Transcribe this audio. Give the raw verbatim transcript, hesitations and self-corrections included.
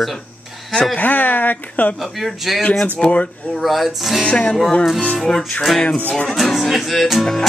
So pack, so pack up, up your Jansport. We'll ride sandworms for transport. This is it.